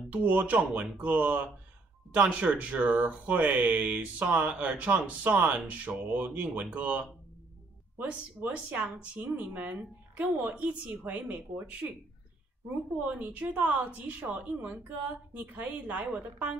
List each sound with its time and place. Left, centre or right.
0.1 s a woman's voice: centre
8.0 s speech: right
13.0 s a woman's voice: centre